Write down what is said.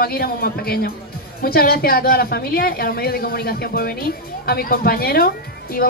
Aquí éramos más pequeños. Muchas gracias a toda la familia y a los medios de comunicación por venir, a mis compañeros y vamos.